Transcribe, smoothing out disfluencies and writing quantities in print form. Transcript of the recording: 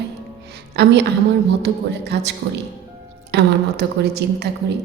আমি আমার মতো করে কাজ করি, আমার মতো করে চিন্তা করি।